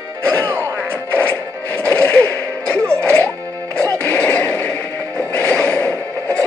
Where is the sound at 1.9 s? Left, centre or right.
Centre.